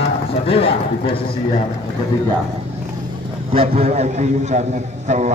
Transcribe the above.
Sadewa di posisi yang ketiga. Gabriel Eki saat ini telah.